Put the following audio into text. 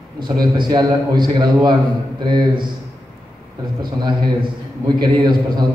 Un saludo especial, hoy se gradúan tres personajes muy queridos, personas.